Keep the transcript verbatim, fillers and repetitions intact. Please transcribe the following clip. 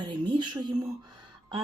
Перемішуємо.